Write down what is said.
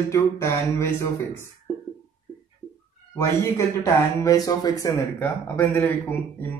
To tan inverse of x, y equal to tan inverse of x എന്ന് എടുക്കുക. അപ്പൊ എന്ത് ലഭിക്കും?